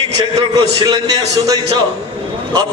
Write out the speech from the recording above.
क्षेत्रको शिलान्यास हुँदैछ।